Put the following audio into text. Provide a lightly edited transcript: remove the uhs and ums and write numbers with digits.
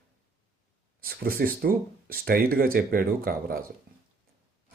స్పృశిస్తూ స్ట్రైట్గా చెప్పాడు కామరాజు.